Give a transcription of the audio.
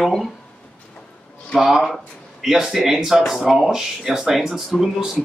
War erste Einsatztranche, erster Einsatzturnus und